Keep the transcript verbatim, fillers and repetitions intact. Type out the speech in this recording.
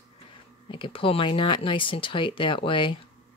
I can pull my knot nice and tight that way.